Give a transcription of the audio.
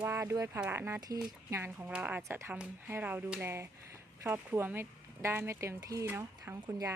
ว่าด้วยภาระหน้าที่งานของเราอาจจะทำให้เราดูแล ครอบครัวไม่ได้ไม่เต็มที่เนาะทั้งคุณยาย